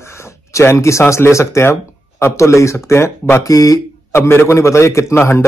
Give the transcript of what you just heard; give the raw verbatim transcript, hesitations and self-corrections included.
चैन की सांस ले सकते हैं अब अब तो ले ही सकते हैं। बाकी अब मेरे को नहीं पता ये कितना हंडर।